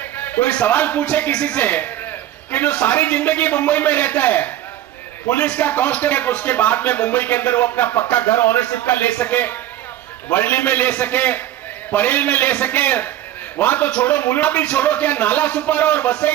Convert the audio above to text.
कोई सवाल पूछे किसी से कि जो सारी जिंदगी मुंबई में रहता है, पुलिस का कॉस्ट है, उसके बाद में मुंबई के अंदर वो अपना पक्का घर ओनरशिप का ले सके, वर्ली में ले सके, परेल में ले सके, वहां तो छोड़ो, मुलुंड भी छोड़ो, क्या नाला सुपारा और वसई।